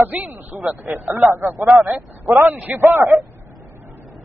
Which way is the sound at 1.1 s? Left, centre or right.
Right.